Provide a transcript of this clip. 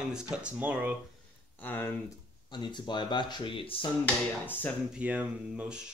This cut tomorrow, and I need to buy a battery. It's Sunday and it's 7 p.m. Most